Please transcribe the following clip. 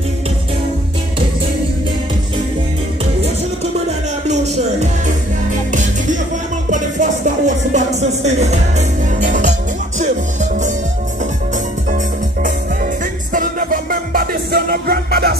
Watch the come down in a blue shirt. Here for him up on the Foster horse box and sing. Watch him. Kingston never remember this, you no grandmother.